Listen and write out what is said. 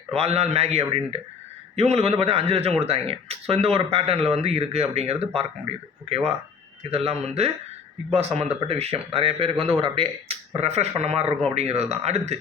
வாழ்நாள் மேகி அப்படின்ட்டு. இவங்களுக்கு வந்து பார்த்தீங்கன்னா 5 லட்சம் கொடுத்தாங்க. ஸோ இந்த ஒரு பேட்டர்னில் வந்து இருக்குது அப்படிங்கிறது பார்க்க முடியுது. ஓகேவா? இதெல்லாம் வந்து பிக் பாஸ் சம்மந்தப்பட்ட விஷயம். நிறைய பேருக்கு வந்து ஒரு அப்படியே ரெஃப்ரெஷ் பண்ண மாதிரி இருக்கும் அப்படிங்கிறது தான். அடுத்து.